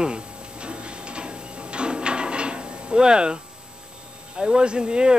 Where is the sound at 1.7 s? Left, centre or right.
Right.